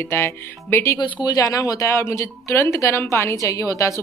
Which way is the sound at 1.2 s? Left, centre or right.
Left.